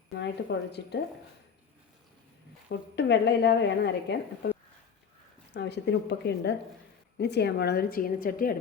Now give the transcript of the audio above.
നന്നായിട്ട് കുഴച്ചിട്ട് ഒട്ടും വെള്ളമില്ലാതെ വേണം അരയ്ക്കാൻ. അപ്പം ആവശ്യത്തിന് ഉപ്പൊക്കെ ഉണ്ട്. ഇനി ചെയ്യാൻ പോണത് ഒരു ചീനച്ചട്ടി.